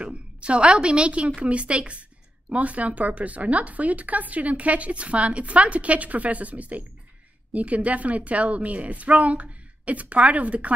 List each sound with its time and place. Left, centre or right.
0.0 s speech: right